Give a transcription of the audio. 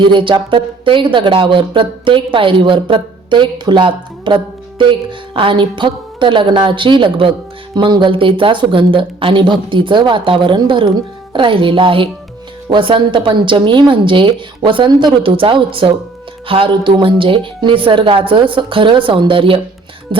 मंदिराच्या प्रत्येक दगडावर, प्रत्येक पायरीवर, प्रत्येक फुलात, प्रत्येक आणि फक्त लग्नाची लगबग, मंगलतेचा सुगंध आणि भक्तीचं वातावरण भरून राहिलेलं आहे. वसंत पंचमी म्हणजे वसंत ऋतूचा उत्सव. हा ऋतू म्हणजे निसर्गाचं खरं सौंदर्य.